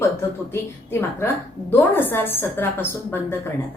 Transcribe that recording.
पद्धत होती ती मात्र 2017 पासून बंद करण्यात.